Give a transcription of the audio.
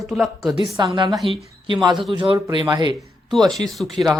तुला कधीच सांगणार नाही की माझं तुझ्यावर प्रेम आहे. तू अशी सुखी राहा.